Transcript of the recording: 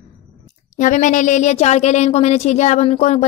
यहाँ पे मैंने ले लिया 4 केले, इनको मैंने छील लिया। अब हम इनको